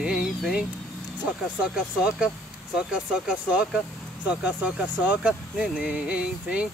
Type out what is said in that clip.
Vem, soca, soca, soca, soca, soca, soca, soca, soca, soca, neném, vem.